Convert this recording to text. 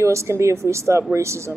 U.S. can be if we stop racism.